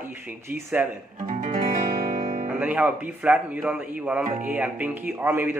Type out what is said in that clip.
E string, G7. And then you have a B flat, mute on the E, 1 on the A, and pinky or maybe the